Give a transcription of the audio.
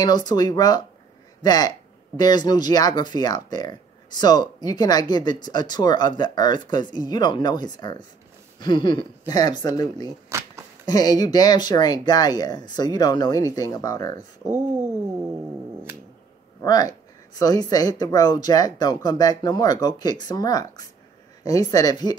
To erupt, that there's new geography out there. So you cannot give a tour of the earth because you don't know his earth. Absolutely. And you damn sure ain't Gaia, so you don't know anything about earth. Ooh. Right. So he said, hit the road, Jack. Don't come back no more. Go kick some rocks. And he said, if